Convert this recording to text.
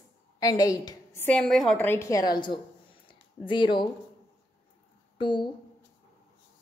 and 8. Same way how to write here also. 0, 2,